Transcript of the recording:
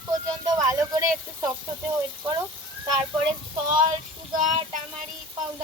পর্যন্ত ভালো করে একটু সফট হতে ওয়েট করো। তারপরে salt, sugar, turmeric powder.